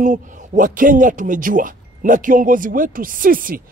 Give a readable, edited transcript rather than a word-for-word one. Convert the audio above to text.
Wakenya tumejua, na kiongozi wetu sisi.